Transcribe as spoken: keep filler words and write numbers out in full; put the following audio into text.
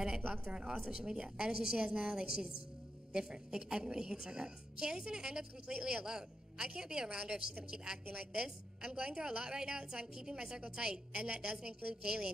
And I blocked her on all social media. Attitude she has now, like she's different. Like everybody hates her guts. Kaylee's gonna end up completely alone. I can't be around her if she's gonna keep acting like this. I'm going through a lot right now, so I'm keeping my circle tight, and that doesn't include Kaylee.